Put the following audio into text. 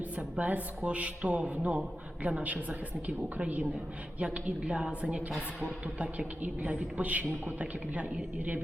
Безкоштовно для наших захисників України, як і для заняття спорту, так як і для відпочинку, так як для реабілітації.